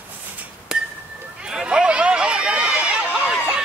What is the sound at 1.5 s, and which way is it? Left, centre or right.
Run, centre.